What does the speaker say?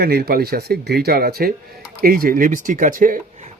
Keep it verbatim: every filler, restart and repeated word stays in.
Nail polish আছে, glitter আছে, এই যে লিপস্টিক আছে।